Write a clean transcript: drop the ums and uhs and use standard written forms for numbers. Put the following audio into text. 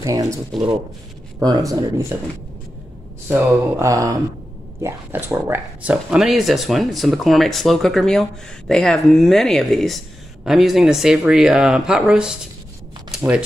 Pans with the little burners underneath of them. So, yeah, that's where we're at. So I'm gonna use this one. It's a McCormick slow cooker meal. They have many of these. I'm using the savory pot roast, which